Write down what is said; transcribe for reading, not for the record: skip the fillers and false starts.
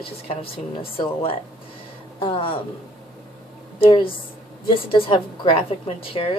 It's just kind of seen in a silhouette. Yes, it does have graphic material.